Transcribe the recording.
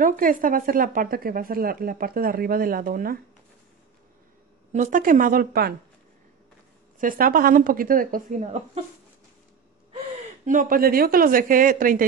Creo que esta va a ser la parte que va a ser la parte de arriba de la dona. No está quemado el pan. Se está bajando un poquito de cocinado. No, pues le digo que los dejé 30.